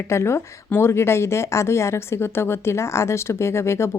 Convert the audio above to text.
ಮೂರು ಗಿಡ ಇದೆ, ಅದು ಯಾರಿಗೆ ಸಿಗುತ್ತೋ ಗೊತ್ತಿಲ್ಲ. ಆದಷ್ಟು ಬೇಗ ಬೇಗ ಬುಕ್.